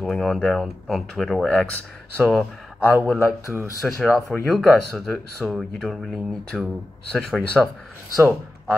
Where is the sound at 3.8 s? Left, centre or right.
Centre.